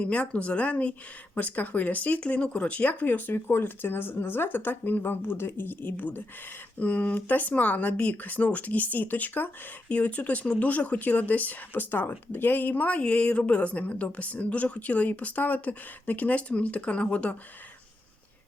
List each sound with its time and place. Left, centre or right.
0.0 s speech: centre